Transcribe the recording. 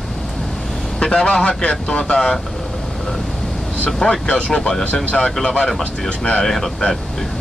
Pitää vaan hakea se poikkeuslupa ja sen saa kyllä varmasti, jos nämä ehdot täyttyy.